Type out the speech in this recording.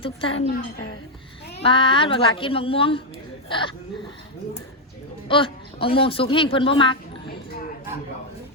ทุกท่านนะคะ บ้านบักหลากินบักม่วง โอ้ยบักม่วงสุกแห้งเพิ่นบ่มัก